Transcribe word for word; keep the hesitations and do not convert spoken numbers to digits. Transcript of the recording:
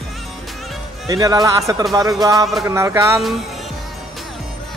Ini adalah aset terbaru gua, perkenalkan.